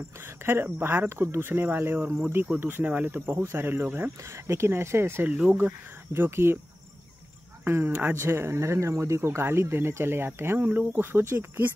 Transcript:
खैर, भारत को दूसने वाले और मोदी को दूसने वाले तो बहुत सारे लोग हैं, लेकिन ऐसे ऐसे लोग जो कि आज नरेंद्र मोदी को गाली देने चले आते हैं, उन लोगों को सोचिए कि किस।